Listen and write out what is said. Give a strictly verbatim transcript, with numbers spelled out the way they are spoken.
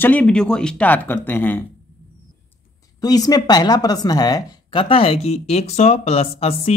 चलिए वीडियो को स्टार्ट करते हैं। तो इसमें पहला प्रश्न है, कहता है कि एक सौ प्लस अस्सी।